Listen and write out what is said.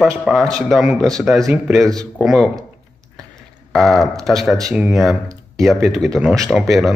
Faz parte da mudança das empresas. Como a Cascatinha e a Petruta não estão operando